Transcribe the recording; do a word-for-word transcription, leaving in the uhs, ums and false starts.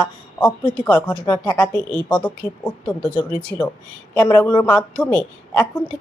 অপ্রীতিকর ঘটনা ঠেকাতে এই পদক্ষেপ অত্যন্ত জরুরি ছিল। ক্যামেরাগুলোর মাধ্যমে এখন থেকে।